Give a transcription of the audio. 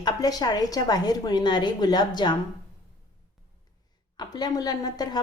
आपल्या शाळेच्या बाहेर मिळणारे गुलाबजाम. आपल्या मुलांना तर हा